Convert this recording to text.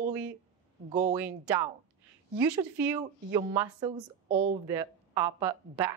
Going down. You should feel your muscles of the upper back.